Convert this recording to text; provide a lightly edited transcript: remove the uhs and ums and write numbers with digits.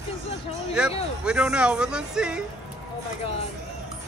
Yep, we don't know, but let's see. Oh my god.